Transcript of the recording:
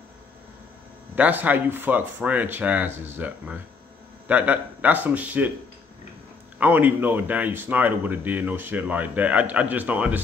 That's how you fuck franchises up, man. That's some shit. I don't even know if Daniel Snyder would have did no shit like that. I just don't understand.